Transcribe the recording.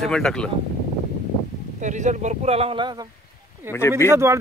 ml टाकलं. तर result भरपूर आला मला आता. म्हणजे कमी दिवसात वाढ.